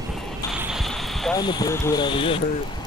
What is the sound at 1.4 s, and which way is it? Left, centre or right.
Speech, centre.